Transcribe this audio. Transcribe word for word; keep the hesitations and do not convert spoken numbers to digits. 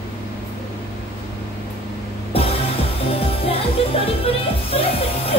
ランクトリプル S プラス。